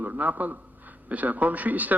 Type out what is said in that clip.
Ne yapalım? Mesela komşu istemez.